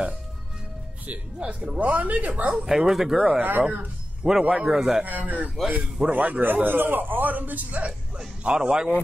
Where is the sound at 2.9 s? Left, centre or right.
Centre.